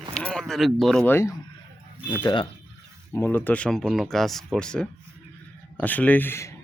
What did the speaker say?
আমাদের এক বড় ভাই এটা মূলত সম্পূর্ণ কাজ করছে। আসলে।